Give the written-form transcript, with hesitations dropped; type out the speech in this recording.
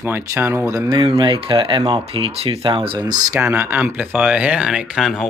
My channel, the Moonraker MRP2000 scanner amplifier here, and it can hold